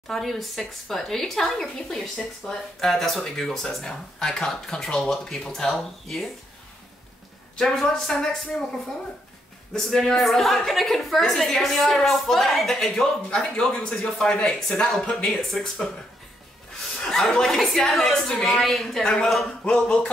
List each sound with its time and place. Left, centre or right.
0.1 s a woman's voice: centre
7.5 s a woman's voice: centre
17.0 s a woman's voice: centre
19.0 s a woman's voice: centre